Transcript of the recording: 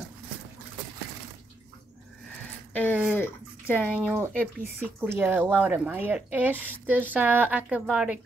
Tenho Epicyclia Laura Meyer. Esta já a acabar.